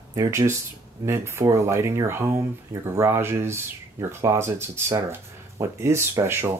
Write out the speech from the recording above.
They're just meant for lighting your home, your garages, your closets, etc. What is special